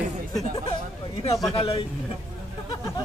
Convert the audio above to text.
Pangina, pakaloy.